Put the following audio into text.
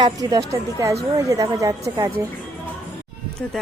রাত্রি 10টার দিকে আসবো। ওই যে দেখো যাচ্ছে কাজে। তো।